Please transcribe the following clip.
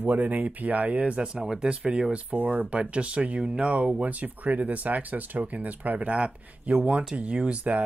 What an API is, that's not what this video is for, but just so you know, once you've created this access token, this private app, you'll want to use that.